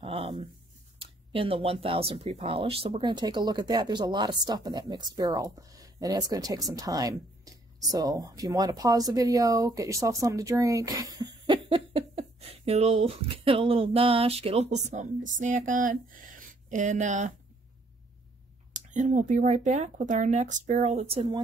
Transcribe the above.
In the 1000 Prepolished. So we're going to take a look at that. There's a lot of stuff in that mixed barrel, and that's going to take some time. So if you want to pause the video, get yourself something to drink, get a little nosh, get a little something to snack on, and we'll be right back with our next barrel that's in